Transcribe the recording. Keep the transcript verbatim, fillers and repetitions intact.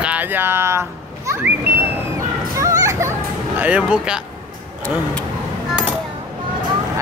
Aja. Ayo buka.